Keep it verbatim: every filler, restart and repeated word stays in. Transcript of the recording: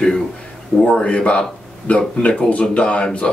To worry about the nickels and dimes.